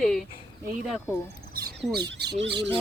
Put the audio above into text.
এই দেখো, কই এইগুলো।